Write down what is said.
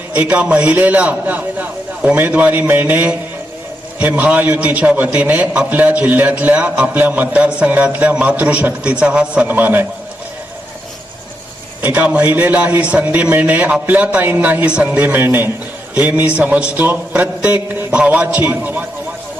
एका महिलेला उमेदवारी मिळणे हे महायुतीच्या वतीने आपल्या जिल्ह्यातल्या, आपल्या मतदारसंघातल्या मातृशक्तीचा हा सन्मान आहे. एका महिलेला ही संधी मिळणे, आपल्या ताईंना ही संधी मिळणे, हे मी समजतो प्रत्येक भावाची.